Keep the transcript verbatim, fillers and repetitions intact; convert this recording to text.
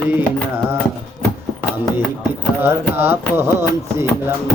না, আমি কি তোর আপন ছিলাম?